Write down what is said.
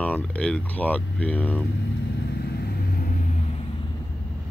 8 o'clock p.m.